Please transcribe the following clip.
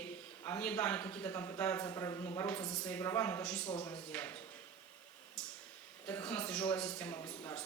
Они, да, они какие-то там пытаются, ну, бороться за свои права, но это очень сложно сделать, так как у нас тяжелая система государства.